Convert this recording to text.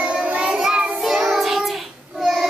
Tay.